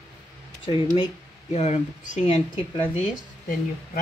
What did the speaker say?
So you make your thing and keep like this, then you fry.